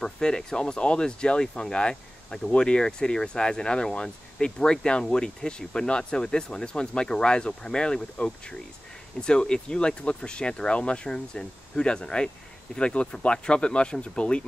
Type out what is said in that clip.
Saprophytic. So almost all those jelly fungi, like the wood ear, Exidia recisa, and other ones, they break down woody tissue, but not so with this one. This one's mycorrhizal, primarily with oak trees. And so if you like to look for chanterelle mushrooms, and who doesn't, right? If you like to look for black trumpet mushrooms or bolete